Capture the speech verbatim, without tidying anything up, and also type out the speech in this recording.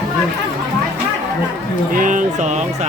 หนึ่งสองสาม.